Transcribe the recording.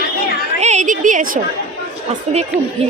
এই দিক দিয়ে এসো, রাস্তা দিয়ে খুব ভিড়।